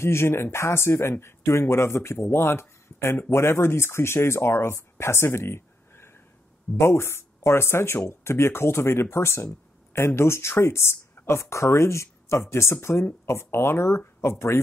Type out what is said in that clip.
And passive and doing what other people want, and whatever these cliches are of passivity. Both are essential to be a cultivated person. And those traits of courage, of discipline, of honor, of bravery,